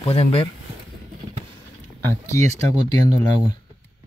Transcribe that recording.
Pueden ver, aquí está goteando el agua.